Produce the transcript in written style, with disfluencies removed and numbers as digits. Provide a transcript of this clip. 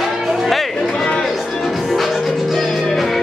Hey!